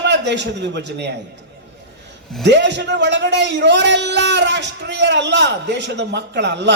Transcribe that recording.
ದೇಶದ ವಿಭಜನೆ ಆಯಿತು. ದೇಶದ ಒಳಗಡೆ ಇರೋರೆಲ್ಲ ರಾಷ್ಟ್ರೀಯರಲ್ಲ, ದೇಶದ ಮಕ್ಕಳಲ್ಲ.